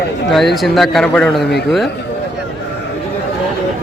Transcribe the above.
నాకు తెలిసి ఇందాక కనపడి ఉండదు మీకు.